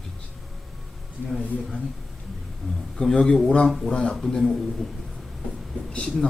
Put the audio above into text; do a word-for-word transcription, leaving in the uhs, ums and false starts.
그치? 승현아, 이해 가니? 어, 그럼 여기 오랑 오랑 약분되면 오고 십.